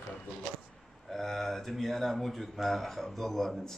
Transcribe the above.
عبد الله. جميل، أنا موجود مع أخ عبد الله من.